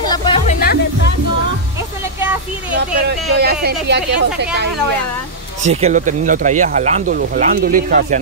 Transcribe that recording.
¿La puede arruinar? No, eso le queda así de No, pero yo ya sentía que José caía. Si es que lo traía jalándolo, jalándolo, hija,